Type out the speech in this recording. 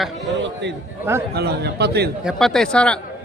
65. ಹಾಂ? ಅಲ್ಲ, 75. 75,000.